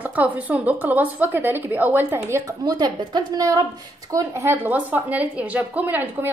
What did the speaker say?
تلقاو في صندوق الوصف وكذلك بأول تعليق مثبت. كنتمنى يا رب تكون هذه الوصفة نالت إعجابكم. إلى عندكم.